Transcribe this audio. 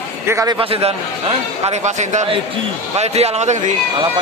Iki kali pas sinten? Kali pas sinten? Pak Edi. Pak Edi alamatnya ngendi? Alamat.